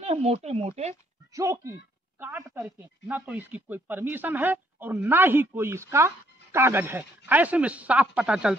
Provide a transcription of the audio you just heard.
मोटे मोटे, जो कि काट करके ना तो इसकी कोई परमिशन है और ना ही कोई इसका कागज है। ऐसे में साफ पता चलता।